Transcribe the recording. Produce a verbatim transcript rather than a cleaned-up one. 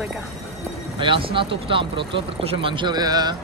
A já se na to ptám proto, protože manžel je.